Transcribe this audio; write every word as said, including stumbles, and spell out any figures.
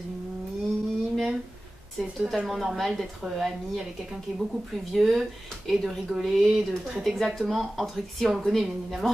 Unis même. C'est totalement normal d'être ami avec quelqu'un qui est beaucoup plus vieux et de rigoler, de traiter exactement, entre si on le connaît bien évidemment.